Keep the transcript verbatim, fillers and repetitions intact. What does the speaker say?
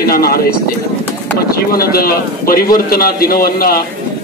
ನಾನು ಹಾರೈಸ್ತೇನೆ. ನಮ್ಮ ಜೀವನದ ಪರಿವರ್ತನಾ ದಿನವನ್ನ.